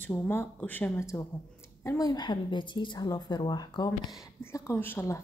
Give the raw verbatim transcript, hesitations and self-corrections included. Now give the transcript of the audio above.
نتوما وش ما تبغوا. المهم حبيباتي تهلاو في رواحكم، نتلاقاو ان شاء الله.